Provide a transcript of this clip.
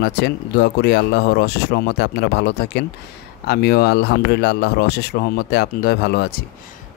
আছেন? দোয়া করি আল্লাহর অশেষ রহমতে আপনারা ভালো থাকেন। আমিও আলহামদুলিল্লাহ আল্লাহর অশেষ রহমতে আপনাদের ভালো আছি।